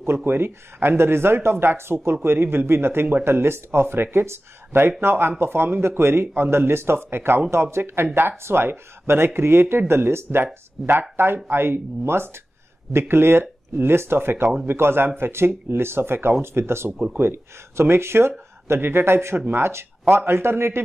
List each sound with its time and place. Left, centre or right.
0.0 s speech: right
16.9 s speech: right
17.2 s speech: right